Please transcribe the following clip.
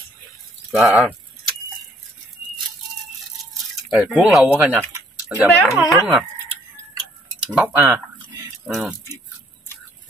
Trời ơi. Ê, cuốn lâu quá cả nhà. Bây giờ mình cuốn nè. Bóc à. Ừ.